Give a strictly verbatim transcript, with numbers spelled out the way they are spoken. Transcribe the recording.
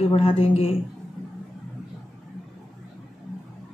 बढ़ा देंगे।